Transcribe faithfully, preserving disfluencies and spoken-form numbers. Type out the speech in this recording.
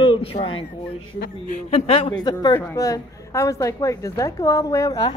Little triangle. It should be a And that was the bigger triangle. first one. I was like, wait, does that go all the way over? I